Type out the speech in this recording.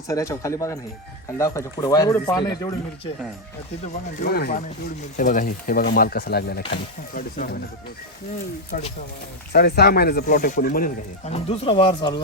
Sir, याच्या खाली बघा ना, हे खाली दाखवायच्या पुढे वायर. जेवढे पान आहे तेवढी मिरची आहे. तिथे बघा ना, जेवढे पान आहे तेवढी मिरची. हे बघा, हे बघा, माल कसा लागलेला आहे खाली. 6.5 महिन्याचा प्लॉट आहे, कोणी म्हणेल का हे? आणि दुसरा वार चालू.